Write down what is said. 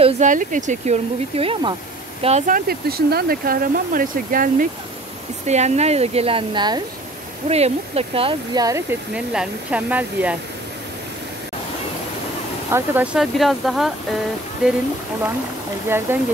Özellikle çekiyorum bu videoyu ama Gaziantep dışından da Kahramanmaraş'a gelmek isteyenler ya da gelenler buraya mutlaka ziyaret etmeliler. Mükemmel bir yer. Arkadaşlar biraz daha derin olan yerden.